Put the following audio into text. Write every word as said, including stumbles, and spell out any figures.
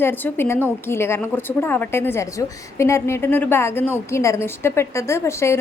വിചാരിച്ചു. പിന്നെ നോക്കിയില്ല, കാരണം കുറച്ചും കൂടെ ആവട്ടെ എന്ന് വിചാരിച്ചു. പിന്നെ അരുണേട്ടനൊരു ബാഗ് നോക്കിയിട്ടുണ്ടായിരുന്നു, ഇഷ്ടപ്പെട്ടത്. പക്ഷേ ഒരു